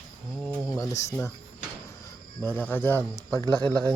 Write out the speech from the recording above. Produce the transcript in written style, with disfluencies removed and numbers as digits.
Malis na. Bala ka dyan. Paglaki-laki.